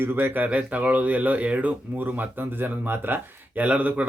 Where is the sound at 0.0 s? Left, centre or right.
Right.